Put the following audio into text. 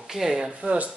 Okay, and first